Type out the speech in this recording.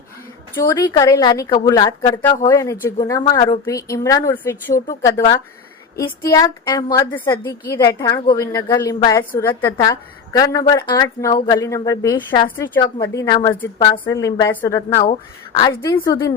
ચોરી કરેલાની કબૂલાત કરતા હોય અને જે ગુનામાં આરોપી ઇમરાન ઉર્ફે છોટુ કદવા, ઇશ્તિયાક અહેમદ સદ્દીકી, રહેઠાણ ગોવિંદનગર, લિંબાયત, સુરત તથા ઘર નંબર 8-9, ગલી નંબર 2, શાસ્ત્રી ચોક, મદીના મસ્જિદ પાસે, લિંબાયત, સુરતનાઓ આજ દિન સુધી.